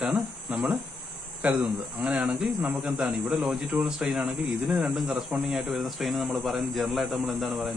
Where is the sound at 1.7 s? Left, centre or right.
Right.